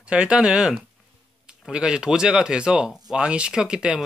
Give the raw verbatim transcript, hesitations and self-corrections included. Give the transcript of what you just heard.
자, 일단은 우리가 이제 도제가 돼서 왕이 시켰기 때문에.